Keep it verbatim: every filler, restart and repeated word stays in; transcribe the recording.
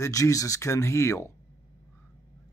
That Jesus can heal.